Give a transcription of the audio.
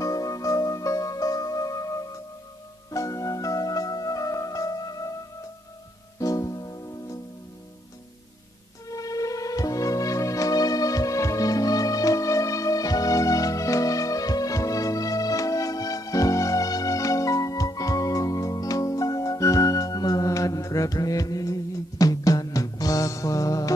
ม่านประเพณีที่กั้นขวาขวา